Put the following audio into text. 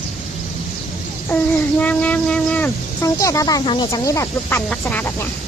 เอองามงามงามงามสังเกตว่าบ้านเขาเนี่ยจะมีแบบรูปปั้นลักษณะแบบเนี้ย